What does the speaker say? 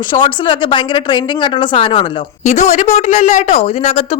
ഷോർട്സിലും ഒക്കെ ഭയങ്കര ട്രെൻഡിങ് ആയിട്ടുള്ള സാധനമാണല്ലോ. ഇത് ഒരു ബോട്ടിലല്ല കേട്ടോ, ഇതിനകത്ത്.